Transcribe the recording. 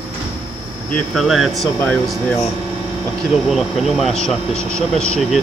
A gépen lehet szabályozni a kidobónak a nyomását és a sebességét.